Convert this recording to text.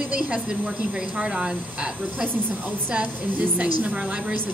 Wheatley has been working very hard on replacing some old stuff in this section of our library. So